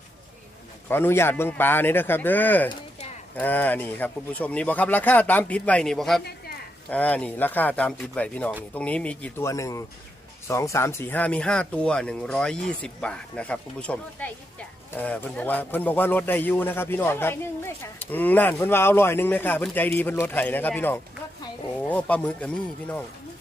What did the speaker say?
ขออนุญาตเบิ่งปลาหน่อยนะครับ เด้อ นี่ครับคุณผู้ชมนี่บอกครับราคาตามติดไว้นี่บอกครับ นี่ราคาตามติดไว้พี่น้องนี่ตรงนี้มีกี่ตัวหนึ่ง สองสามสี่ห้ามีห้าตัว120 บาทนะครับคุณผู้ชม ลดได้อยู่จ้ะ เพิ่นบอกว่าลดได้อยู่นะครับ พี่น้องครับ 100เลยค่ะ นั่นเพิ่นว่าเอา100ไหมค่ะเพิ่นใจดีเพิ่นลดให้นะครับ พี่น้อง รถไถ โอ้ปลาหมึกก็มีพี่น้อง